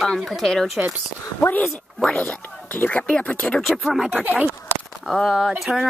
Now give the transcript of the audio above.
Potato chips. What is it? What is it? Did you get me a potato chip for my birthday? Turn.